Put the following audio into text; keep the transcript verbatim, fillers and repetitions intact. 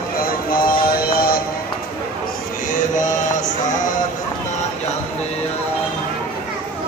کمایا، سیوا سادھ نہ جانیا۔